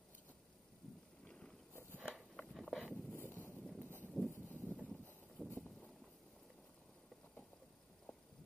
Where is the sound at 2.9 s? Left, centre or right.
Left.